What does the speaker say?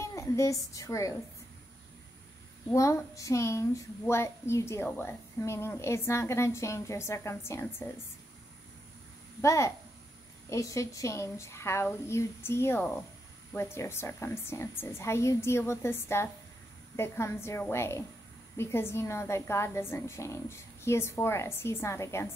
This truth won't change what you deal with, meaning it's not going to change your circumstances, but it should change how you deal with your circumstances, how you deal with the stuff that comes your way, because you know that God doesn't change. He is for us. He's not against